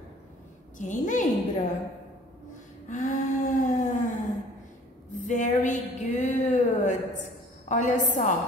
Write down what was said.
Quem lembra? Ah, very good. Olha só.